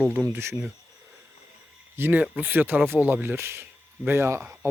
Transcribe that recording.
Olduğunu düşünüyor. Yine Rusya tarafı olabilir veya.